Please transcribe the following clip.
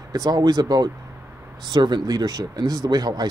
It's always about servant leadership. And this is the way how I